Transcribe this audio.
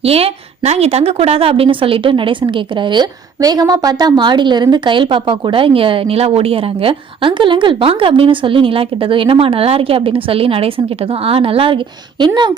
ஏன் நான் இங்கே தங்கக்கூடாதா அப்படின்னு சொல்லிட்டு நடேசன் கேட்குறாரு. வேகமாக பார்த்தா மாடியிலிருந்து கயல் பாப்பா கூட இங்கே நிலா ஓடியறாங்க. அங்கிள் அங்கிள் வாங்க அப்படின்னு சொல்லி நிலா கிட்டதும், என்னம்மா நல்லா இருக்கே அப்படின்னு சொல்லி நடேசன் கிட்டதும், நல்லா இருக்கே. என்ன?